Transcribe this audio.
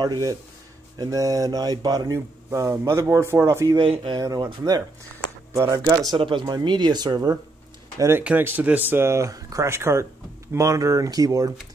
It, and then I bought a new motherboard for it off eBay, and I went from there. But I've got it set up as my media server, and it connects to this CrashCart monitor and keyboard.